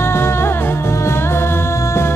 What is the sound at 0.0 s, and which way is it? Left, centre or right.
Music, left.